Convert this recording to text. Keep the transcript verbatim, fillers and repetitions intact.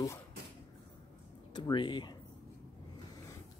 Three.